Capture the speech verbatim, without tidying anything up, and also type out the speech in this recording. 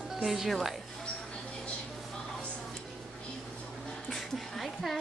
There's your wife. Hi guys.